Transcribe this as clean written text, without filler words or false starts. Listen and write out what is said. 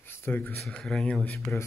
Стойка сохранилась просто.